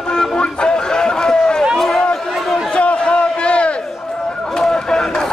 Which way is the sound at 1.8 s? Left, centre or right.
Centre.